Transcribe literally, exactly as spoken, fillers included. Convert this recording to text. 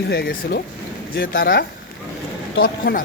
হয়ে গেছিলো যে তারা তৎক্ষণাৎ।